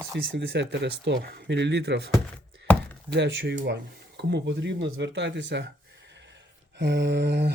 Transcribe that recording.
80-100 мл для чаювання. Кому потрібно, звертайтеся.